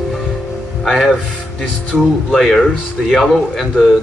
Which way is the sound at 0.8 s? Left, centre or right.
Centre.